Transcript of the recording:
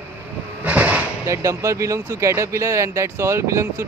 That dumper belongs to Caterpillar and that's all belongs to